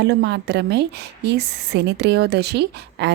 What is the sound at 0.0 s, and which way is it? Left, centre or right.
A woman's voice, right.